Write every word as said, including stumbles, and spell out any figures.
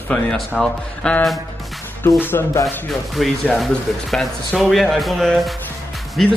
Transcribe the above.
Funny as hell. And those sunbed sheets are crazy and a little bit expensive. So yeah, I'm gonna leave.